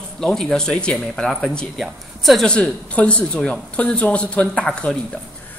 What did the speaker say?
溶体的水解酶把它分解掉，这就是吞噬作用。吞噬作用是吞大颗粒的。